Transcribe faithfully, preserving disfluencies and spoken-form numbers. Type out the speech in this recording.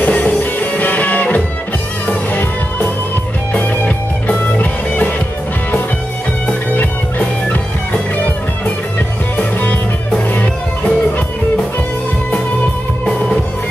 (no speech)